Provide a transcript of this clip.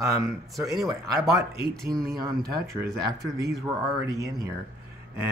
So anyway, I bought 18 neon tetras after these were already in here.